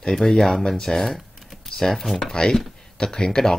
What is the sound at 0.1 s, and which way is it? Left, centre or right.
Speech, centre.